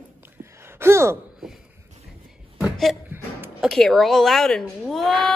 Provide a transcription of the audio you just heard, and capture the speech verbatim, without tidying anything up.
Huh. Okay, we're all out and whoa.